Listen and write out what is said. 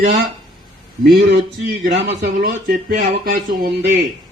మీరు వచ్చి ఈ గ్రామ సభలో చెప్పే అవకాశం ఉంది.